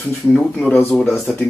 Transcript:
5 Minuten oder so, da ist das Ding.